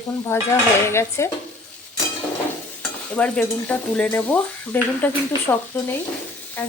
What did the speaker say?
বেগুন ভাজা হয়ে গেছে, এবার বেগুনটা তুলে নেব। বেগুনটা কিন্তু শক্ত নেই।